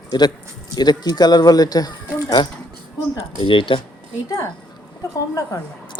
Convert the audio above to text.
এটা এটা কি কালার বলে এটা? কোনটা? হ্যাঁ, কোনটা? এই যে এটা। এইটা? এটা কমলা কালার।